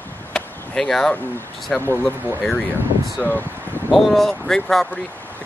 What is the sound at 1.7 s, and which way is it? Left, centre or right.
Speech, centre.